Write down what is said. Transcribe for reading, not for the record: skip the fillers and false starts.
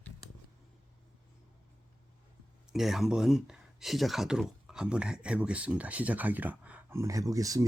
네, 한번 시작하도록 한번 해보겠습니다. 시작하기로 한번 해보겠습니다.